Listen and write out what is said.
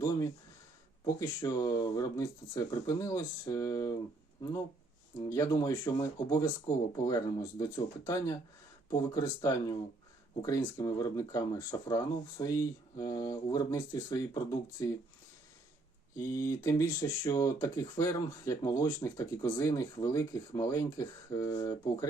Відомі. Поки що виробництво це припинилось. Ну, я думаю, що ми обов'язково повернемось до цього питання по використанню українськими виробниками шафрану у виробництві своєї продукції. І тим більше, що таких ферм, як молочних, так і козиних, великих, маленьких, по Україні.